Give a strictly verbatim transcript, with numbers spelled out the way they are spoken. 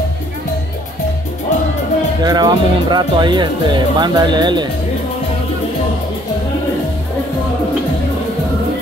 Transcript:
Ya grabamos un rato ahí, este, Banda L L.